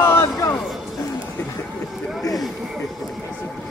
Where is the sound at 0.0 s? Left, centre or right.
Left.